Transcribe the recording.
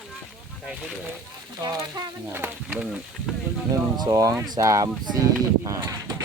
เบิ่ง หนึ่ง สอง สาม สี่ ห้า